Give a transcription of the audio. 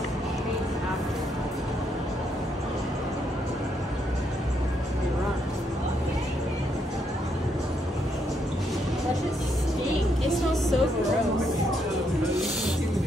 That shit stinks. It smells so gross.